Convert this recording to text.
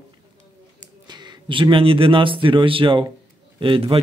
Rzymian 11 rozdział.